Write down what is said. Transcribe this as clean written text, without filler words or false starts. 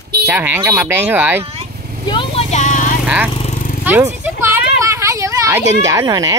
Sao hạng cá mập đen thế rồi? Dướng quá trời. Hả? Dướng. Qua hả? Ở trên trển hồi nãy.